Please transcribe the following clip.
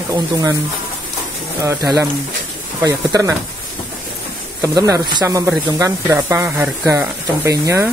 Keuntungan dalam beternak, teman-teman harus bisa memperhitungkan berapa harga cempenya.